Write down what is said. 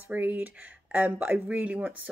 Read, but I really want to